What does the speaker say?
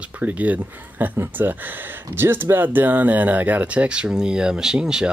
Was pretty good. And just about done, and I got a text from the machine shop.